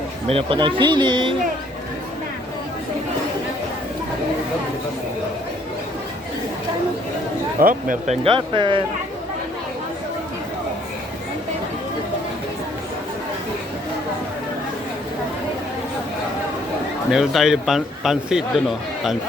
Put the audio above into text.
Meron pa tayong sili. Oh, meron tayong garter. Meron tayo pansit doon, oh. Pansit.